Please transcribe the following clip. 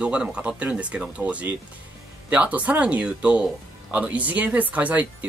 動画でも語ってるんですけども、当時。で、あとさらに言うと、異次元フェス開催って。